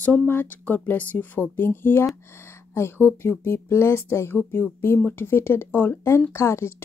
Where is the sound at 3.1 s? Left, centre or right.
Left.